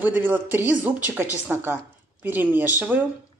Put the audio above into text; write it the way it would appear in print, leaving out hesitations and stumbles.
Выдавила 3 зубчика чеснока. Перемешиваю.